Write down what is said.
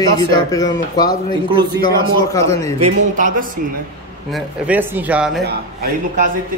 Entendi, tava pegando no quadro, né? Inclusive, dar uma deslocada nele. Vem montada assim, né? Né? Vem assim já, né? Já. Aí no caso ele